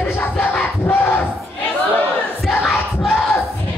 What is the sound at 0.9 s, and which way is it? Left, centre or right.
Battle cry, left.